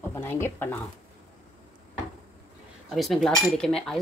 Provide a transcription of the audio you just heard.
और बनाएंगे पनाह। अब इसमें ग्लास में देखिए मैं आइस।